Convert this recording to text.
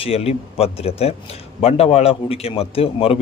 ಕೃಷಿಯಲ್ಲಿ ಭದ್ರತೆ, ಬಂಡವಾಳ ಹೂಡಿಕೆ ಮತ್ತು.